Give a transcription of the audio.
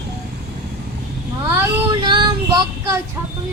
મારું નામ ડોક્ટર છપરી.